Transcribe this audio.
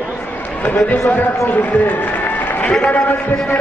Bendito sean todos ustedes. Primeramente.